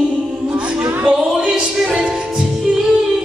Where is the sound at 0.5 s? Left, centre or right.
Right.